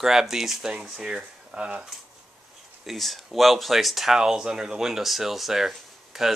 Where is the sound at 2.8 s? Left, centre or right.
Centre.